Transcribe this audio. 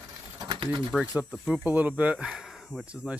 It even breaks up the poop a little bit, which is nice.